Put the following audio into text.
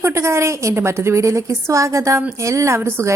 കൂട്ടുകാരെ, എന്റെ മറ്റൊരു വീഡിയോയിലേക്ക് സ്വാഗതം. എല്ലാവരും സുഖ.